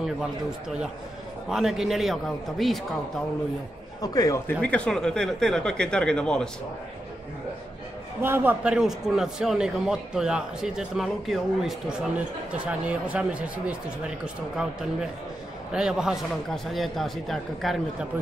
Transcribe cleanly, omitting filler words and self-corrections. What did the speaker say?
Valtuustoon ja mä ainakin 4 kautta, 5 kautta ollut jo. Okei, Ahti. Mikä on teillä kaikkein tärkeintä vaaleissa? Vahvat peruskunnat, se on niinku motto, ja sitten tämä lukiouudistus on nyt tässä niin osaamisen sivistysverkoston kautta, niin me Reija Vahasalon kanssa ajetaan sitä, että Kärmettä.